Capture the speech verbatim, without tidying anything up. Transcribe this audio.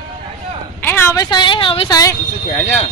Ai hào với xe, ai hào với xe. Sức khỏe nhá.